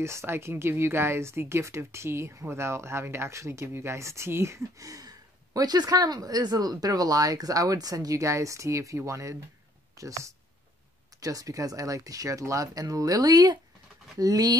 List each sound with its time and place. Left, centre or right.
0.0 s speech: right
4.7 s speech: right